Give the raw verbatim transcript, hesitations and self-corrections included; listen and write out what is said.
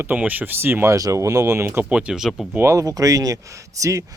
Тому що всі майже в оновленому капоті вже побували в Україні. Ці.